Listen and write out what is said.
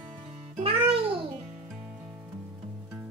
9.